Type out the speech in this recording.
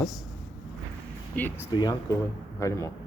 І стоянкове гальмо.